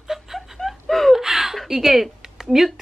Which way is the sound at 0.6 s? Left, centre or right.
Centre.